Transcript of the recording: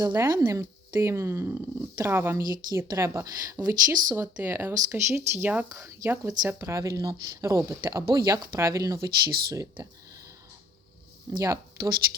Зеленим, тим травам, які треба вичісувати. Розкажіть, як ви це правильно робите або як правильно вичісуєте. Я трошечки